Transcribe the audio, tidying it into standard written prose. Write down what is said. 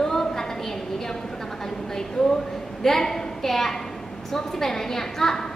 Cotton In. Jadi aku pertama kali buka itu dan kayak semua pasti pada nanya, "Kak,